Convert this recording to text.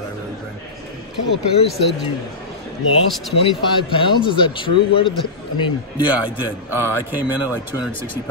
I really bring. Calipari said you lost 25 pounds. Is that true? Where did that, I mean? Yeah, I did. I came in at like 260